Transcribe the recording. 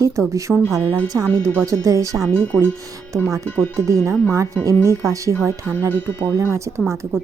তো ভীষণ ভালো লাগছে। আমি 2 বছর ধরে এসে আমিই করি, তো মাকে করতে দিই না। মা এমনিই কাশি হয়, ঠান্ডার একটু প্রবলেম আছে, তো মাকে।